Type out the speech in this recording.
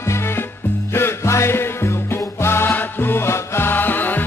ชื่อไทยอยู่คู่ฟ้าชั่วกาล